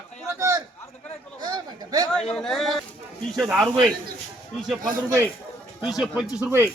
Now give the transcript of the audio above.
310 रुपये, 315 रुपये, 325 रुपये.